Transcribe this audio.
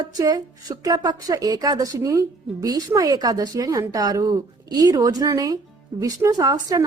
వచ్చే శుక్లపక్ష ఏకాదశిని భీష్మ ఏకాదశి అని అంటారు. ఈ రోజుననే విష్ణు సహస్ర.